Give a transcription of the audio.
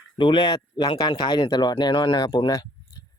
ดูแลหลังการขายเนี่ยตลอดแน่นอนนะครับผมนะ